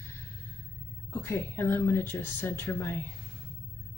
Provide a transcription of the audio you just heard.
Okay, and then I'm going to just center my